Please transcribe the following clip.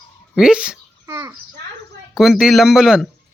20? हा. कोणती? लंबलवन.